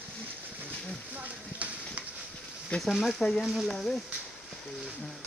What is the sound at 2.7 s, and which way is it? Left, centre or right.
Speech, left.